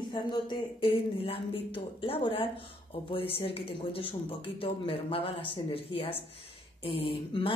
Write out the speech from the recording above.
En el ámbito laboral, o puede ser que te encuentres un poquito mermadas las energías.